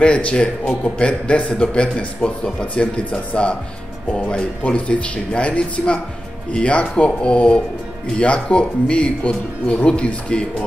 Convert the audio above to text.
Kreće oko 10 do 15% pacijentica sa policističnim jajnicima, iako mi kod rutinski